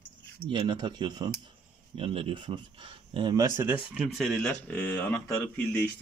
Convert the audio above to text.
Yerine takıyorsunuz. Gönderiyorsunuz. Mercedes tüm seriler anahtarı pil değiştir.